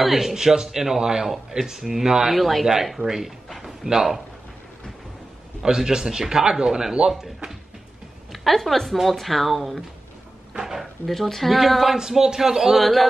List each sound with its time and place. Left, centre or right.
0.0 s a man's voice: centre
2.3 s a man's voice: centre
5.6 s a man's voice: centre
8.3 s speech: centre
10.5 s a sound: centre
11.1 s a man's voice: centre
12.8 s speech: centre